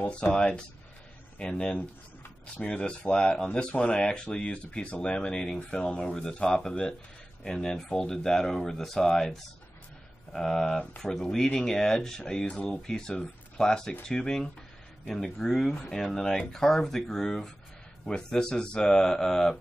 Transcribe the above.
Both sides, and then smear this flat. On this one I actually used a piece of laminating film over the top of it and then folded that over the sides. For the leading edge, I used a little piece of plastic tubing in the groove, and then I carved the groove with, this is a